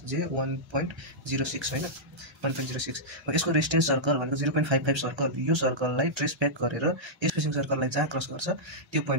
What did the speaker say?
J 1.06 होइन, 1.06। यसको resistance circle भनेको 0.55 सर्कल। यो सर्कललाई ट्रेस ब्याक गरेर यस फेसिङ सर्कललाई जहाँ क्रस गर्छ त्यो पोइन्ट।